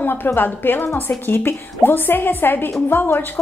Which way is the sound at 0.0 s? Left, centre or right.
Left.